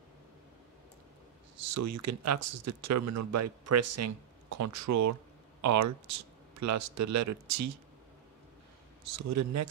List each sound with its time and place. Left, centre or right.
1.7 s speech: right
9.0 s speech: right